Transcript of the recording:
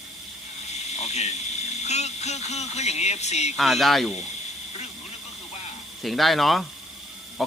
โอเค คืออย่างนี้ FC ได้อยู่ เรื่องของเรื่องก็คือว่า เสียงได้เนาะ